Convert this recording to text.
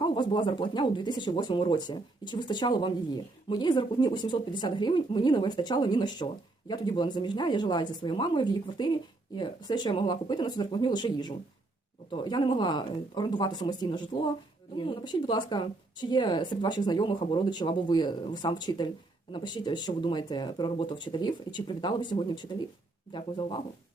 У вас була зарплатня у 2008 році і чи вистачало вам її? Моєї зарплатні у 750 гривень мені не вистачало ні на що. Я тоді була незаміжня, я жила зі своєю мамою в її квартирі, і все, що я могла купити на цю зарплатню, лише їжу. Тобто я не могла орендувати самостійно житло. Тому напишіть, будь ласка, чи є серед ваших знайомих або родичів, або ви сам вчитель. Напишіть, що ви думаєте про роботу вчителів і чи привітали ви сьогодні вчителів. Дякую за увагу.